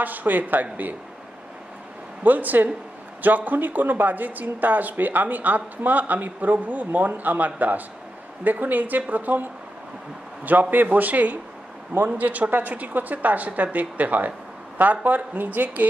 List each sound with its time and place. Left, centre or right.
0.0 s speech: right
2.2 s speech: right